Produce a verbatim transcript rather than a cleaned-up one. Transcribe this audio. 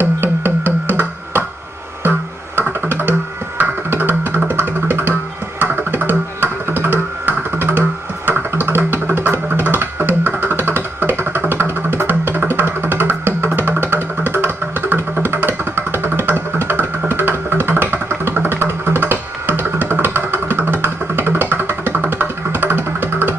(no speech)